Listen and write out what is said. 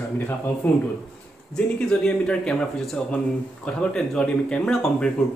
আমি দেখা পাওঁ ফোনটোত। যি নেকি যদি আমি তাৰ কেমেৰা ফিচাৰ্ছ অকণমান কথা পাতোঁ, যদি আমি কেমেৰা কম্পেয়াৰ কৰোঁ।